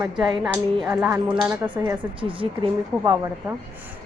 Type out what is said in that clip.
मज्जा येईल आणि लहान मुलांना कसं हे असं चीजी क्रीमी खूप आवडतं.